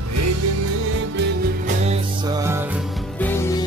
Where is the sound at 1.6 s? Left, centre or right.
Centre.